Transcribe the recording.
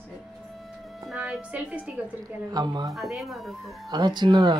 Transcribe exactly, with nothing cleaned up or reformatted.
நான் selfie stick வச்சிருக்கேன். ஆமாம், அதே மாதிரி இருக்கும். அதான் சின்னதாக.